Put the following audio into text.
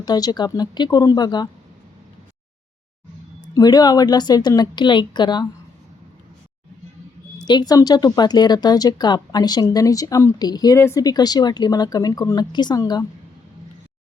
रताळचे काप नक्की करून बघा. व्हिडिओ आवडला असेल तर नक्की लाईक करा. एक चमचा तुपातले रताळचे काप आणि शेंगदाण्याची आमटी ही रेसिपी कशी वाटली मला कमेंट करून नक्की सांगा.